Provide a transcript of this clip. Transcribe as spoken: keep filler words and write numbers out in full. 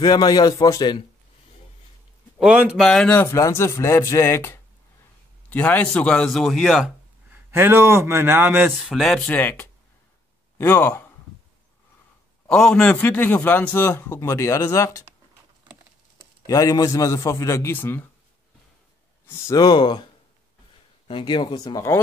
Ich will ja mal hier alles vorstellen. Und meine Pflanze Flapjack. Die heißt sogar so hier. Hello, mein Name ist Flapjack. Ja. Auch eine friedliche Pflanze. Gucken wir, die Erde sagt. Ja, die muss ich mal sofort wieder gießen. So. Dann gehen wir kurz nochmal raus.